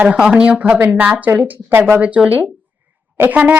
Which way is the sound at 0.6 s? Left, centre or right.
Right.